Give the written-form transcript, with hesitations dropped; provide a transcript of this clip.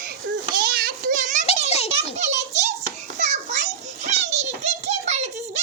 এ আর তুই আমার পেনটা ফেলেছিস তখন। হ্যাঁ দিদি, তুই ঠিক বলেছিস।